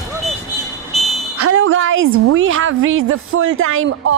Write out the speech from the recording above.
Hello guys, we have reached the full time.